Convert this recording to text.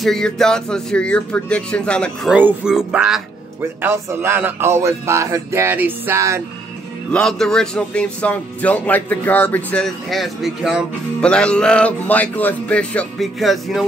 Hear your thoughts. Let's hear your predictions on the Crow Flew By with Elsalana always by her daddy's side. Love the original theme song. Don't like the garbage that it has become. But I love Michael as Bishop because you know